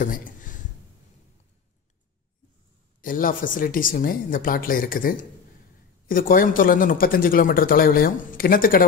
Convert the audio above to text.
எல்லா ஃபெசிலிட்டிஸுமே இந்த பிளாட்டில் இருக்குது. இது கோயம்புத்தூர்லேருந்து 35 கிலோமீட்டர் தொலைவிலையும் கிணத்துக்கடவு.